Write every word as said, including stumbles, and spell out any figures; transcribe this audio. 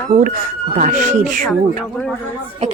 বাঁশির সুর।